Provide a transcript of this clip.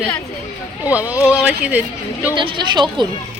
ও বাবা, ও আবার কি? এটা হচ্ছে শকুন।